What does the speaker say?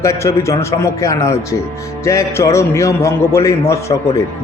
ছবি জনসমক্ষে আনা হয়েছে, যা এক চরম নিয়ম ভঙ্গ বলেই মত সকলের।